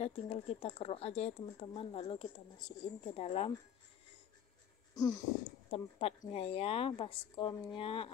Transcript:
Tinggal kita kerok aja ya teman-teman, lalu kita masukin ke dalam tempatnya ya, baskomnya.